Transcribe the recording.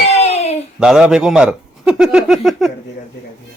दादाला फेकून मार. करते करते करते.